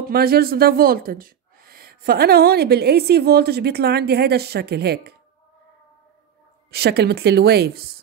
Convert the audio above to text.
Measures the voltage. فأنا هون بال AC voltage بيطلع عندي هيدا الشكل هيك، الشكل مثل ال waves.